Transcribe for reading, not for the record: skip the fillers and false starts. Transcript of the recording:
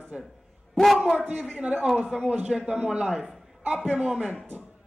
Portmore TV in the house for more strength and more life. Happy moment.